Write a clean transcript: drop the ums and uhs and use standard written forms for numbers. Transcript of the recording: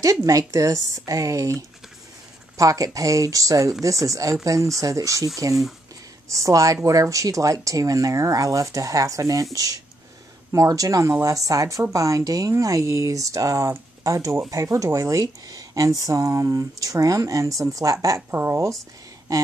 Did make this a pocket page, so this is open so that she can slide whatever she'd like to in there. I left a half an inch margin on the left side for binding. I used a paper doily and some trim and some flatback pearls.